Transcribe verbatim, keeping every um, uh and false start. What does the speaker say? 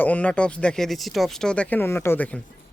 ওন্না টপস দেখিয়ে দিচ্ছি, টপসটাও দেখেন, ওন্নাটাও দেখেন।